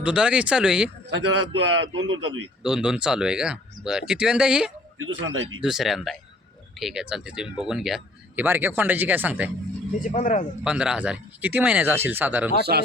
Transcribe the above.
दुधाला किती चालू आहे ही? सध्याला दोन दोन चालू आहे. दोन दोन चालू आहे का? बरं, किती वेंदा ही? ती दुसऱ्यांदा आहे ती. दुसऱ्यांदा आहे. ठीक आहे, चालते, तुम्ही बघून घ्या. ही बारक्या खोंडाची काय सांगताय? त्याचे 15,000. 15,000. किती महिन्याचा असेल साधारण?